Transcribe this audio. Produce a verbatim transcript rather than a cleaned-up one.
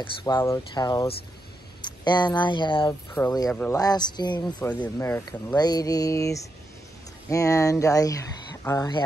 Swallowtails. And I have Pearly Everlasting for the American ladies. And I uh, have